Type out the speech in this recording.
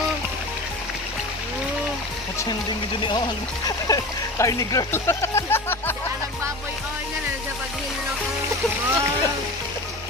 Trending video ni On. Tiny girl. Ang baboy on na sa paghinlo ko.